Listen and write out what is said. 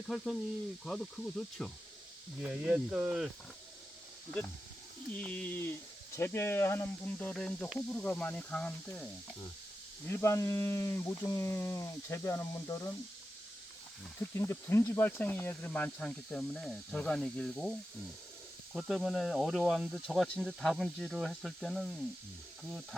칼턴 이 과도 크고 좋죠. 예, 얘들 이제 이 재배하는 분들의 이제 호불호가 많이 강한데 일반 모종 재배하는 분들은 특히 이제 분지 발생이 얘들이 많지 않기 때문에 절간이 길고 그것 때문에 어려워하는데 저같이 이제 다분지로 했을 때는 그.